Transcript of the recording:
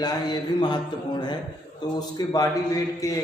ये भी महत्वपूर्ण है। तो उसके बॉडी वेट के।